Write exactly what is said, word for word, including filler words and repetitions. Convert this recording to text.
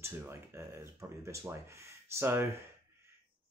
Two uh, is probably the best way. So.